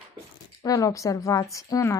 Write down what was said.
Îl observați în